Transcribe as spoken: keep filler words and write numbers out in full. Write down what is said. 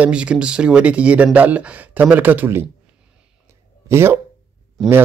Music industry ወዴት እየሄደ እንዳለ ተመልከቱልኝ። ይኸው።